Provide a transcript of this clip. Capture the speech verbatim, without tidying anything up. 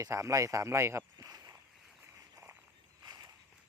สามไร่สามไร่ครับ